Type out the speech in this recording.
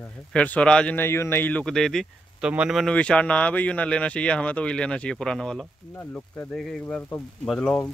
फिर स्वराज ने यू नई लुक दे दी, तो मन में विचार ना आया भाई यू ना लेना चाहिए, हमें तो वही लेना चाहिए पुराना वाला। ना लुक के देख एक बार तो बदलाव।